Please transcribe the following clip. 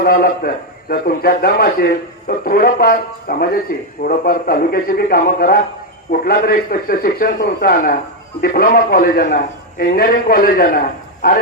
जावं लागतं. जर तुमच्यात दम असेल तर थोडंफार समाजाची, थोडंफार तालुक्याची बी कामं करा. कुठला तरी एक शिक्षण संस्था आणा, डिप्लोमा कॉलेज आणा, इंजिनिअरिंग कॉलेज आणा. अरे.